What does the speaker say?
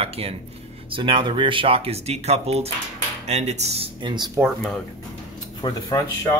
Back in. So now the rear shock is decoupled and it's in sport mode. For the front shock,